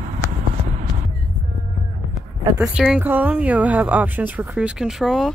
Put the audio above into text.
At the steering column, you have options for cruise control.